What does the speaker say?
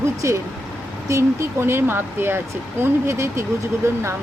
ত্রিভুজের তিনটি কোণের মাপ দেওয়া আছে, কোণ ভেদে ত্রিভুজগুলোর নাম।